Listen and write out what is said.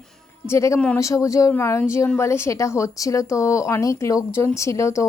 যেটাকে মনসা পুজোর মারণজীবন বলে সেটা হচ্ছিল। তো অনেক লোকজন ছিল। তো।